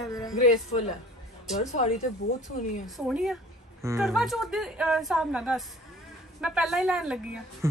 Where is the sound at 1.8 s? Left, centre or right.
Centre.